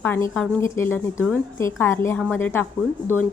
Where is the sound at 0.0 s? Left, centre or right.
Centre.